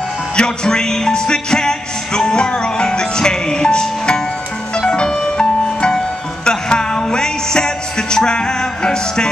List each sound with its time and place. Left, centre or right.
0.4 s music: centre